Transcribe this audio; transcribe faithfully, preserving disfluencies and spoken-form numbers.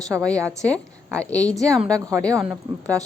সবাই আছে। আর এই যে আমরা ঘরে অন্নপ্রাশন।